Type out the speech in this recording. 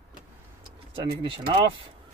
Turn ignition off.